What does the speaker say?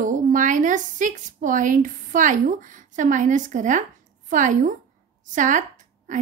Minus 6.5 असं minus करा, 5 7.